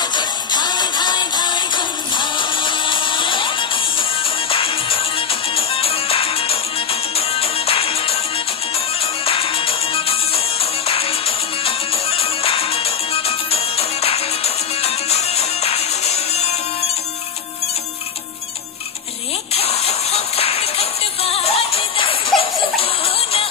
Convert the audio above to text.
रे खट खट हाँ खट खट बाजे दस्तक वो न।